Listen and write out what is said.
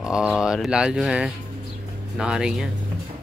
और फिलहाल जो है नहा रही हैं।